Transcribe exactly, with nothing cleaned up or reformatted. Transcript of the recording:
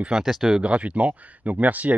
Nous fait un test gratuitement. Donc merci à